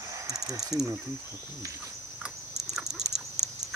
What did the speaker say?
Crossing nothing's happening.